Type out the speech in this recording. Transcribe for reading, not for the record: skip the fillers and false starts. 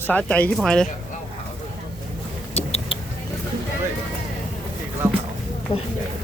สะใจที่พายเลย